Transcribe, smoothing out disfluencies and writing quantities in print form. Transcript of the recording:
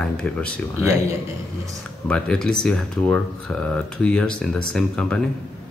Time favors you, right? Yeah, yes. But at least you have to work 2 years in the same company.